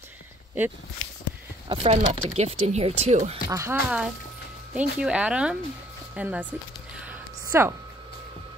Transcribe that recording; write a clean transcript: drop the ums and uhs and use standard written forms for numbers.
A friend left a gift in here too. Aha. Thank you, Adam and Leslie. So,